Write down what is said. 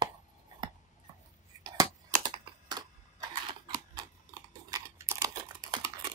(no speech)